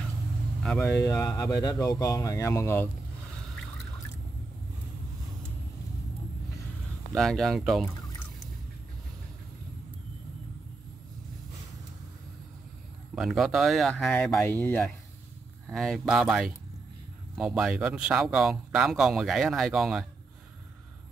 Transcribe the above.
AB Retro con này nha mọi người. Đang cho ăn trùng. Mình có tới hai bầy như vậy, 2 3 bầy, một bầy có 6 con, 8 con mà gãy hết 2 con rồi.